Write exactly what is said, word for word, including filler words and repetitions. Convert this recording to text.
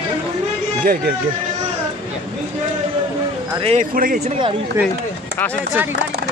घे घे घे. अरे, पुढे घ्यायची ना गाडी इथे. असं.